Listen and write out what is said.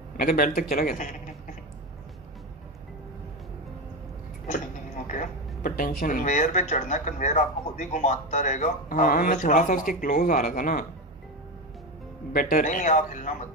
मैं तो बेड तक चला गया था। ओके। पर टेंशन नहीं। कन्वेयर पे चढ़ना है, कन्वेयर आपको खुद ही घुमाता रहेगा। हाँ मैं थोड़ा सा उसके क्लोज आ रहा था ना, बेटर। नहीं, आप हिलना मत।